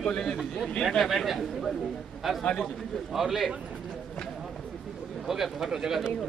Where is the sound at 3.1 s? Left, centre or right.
Centre.